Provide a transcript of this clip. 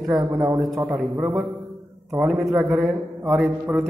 બનાવવાની ચોંટાડીને, બરાબર? તો વાલી મિત્રો, ઘરે આ રીત પ્રવૃત્તિ.